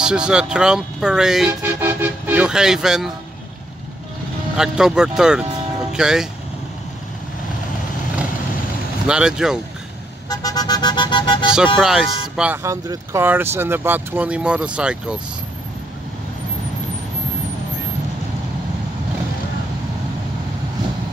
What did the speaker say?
This is a Trump parade, New Haven, October 3rd, okay? It's not a joke. Surprise, about 100 cars and about 20 motorcycles.